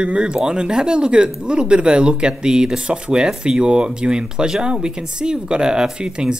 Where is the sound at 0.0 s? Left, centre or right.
Right.